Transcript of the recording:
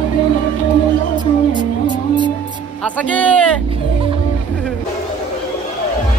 हसा की.